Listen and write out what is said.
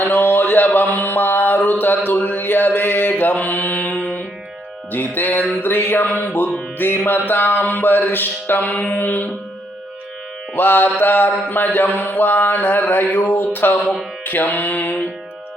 மனோஜவம் மாருததுல்யவேகம் ஜிதேந்திரியம் புத்திமதாம் வரிஷ்டம் வாதாத்மஜம் வானரயூதமுக்யம்.